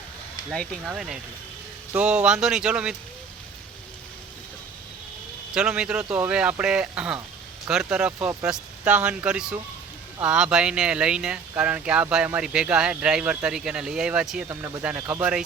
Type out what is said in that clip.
Lighting આવે ને એટલે. તો વાંધો નહીં, ચલો મિત્રો, તો હવે આપણે ઘર તરફ પ્રસ્થાન કરીશું આ ભાઈને લઈને, કારણ કે આ ભાઈ અમારી ભેગા હે, ડ્રાઈવર તરીકે લઈ આવ્યા છીએ, તમને બધાને ખબર.